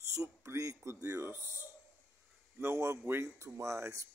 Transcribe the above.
Suplico, Deus, não aguento mais.